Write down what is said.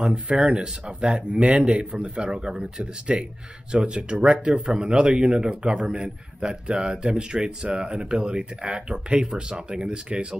Unfairness of that mandate from the federal government to the state. So it's a directive from another unit of government that demonstrates an ability to act or pay for something, in this case, a